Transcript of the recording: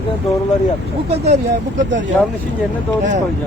Doğruları yapacağım. Bu kadar ya, bu kadar ya. Yanlışın yerine doğruyu koyacağım.